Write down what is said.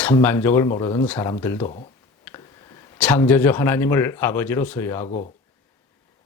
참만족을 모르던 사람들도 창조주 하나님을 아버지로 소유하고.